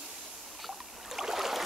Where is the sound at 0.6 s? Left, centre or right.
Centre.